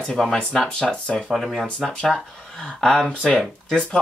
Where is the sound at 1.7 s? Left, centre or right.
Centre.